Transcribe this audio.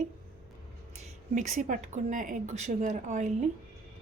Mixie పట్టుకున్న egg sugar ఆయిల్ని.